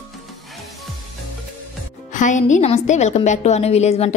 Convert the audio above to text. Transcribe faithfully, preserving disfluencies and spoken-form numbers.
Hi అండి, నమస్తే. Welcome back to Anu village వంట.